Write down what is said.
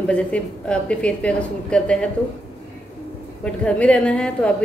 जैसे आपके फेस पे अगर सूट करता है तो, बट घर में रहना है तो आप।